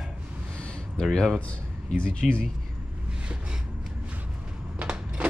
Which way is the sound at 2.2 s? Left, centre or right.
Centre.